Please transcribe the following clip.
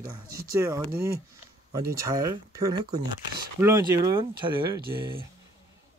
실제 완전히 완전히 잘 표현했군요. 물론 이제 이런 차들 이제.